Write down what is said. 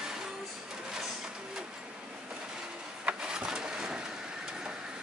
(no speech)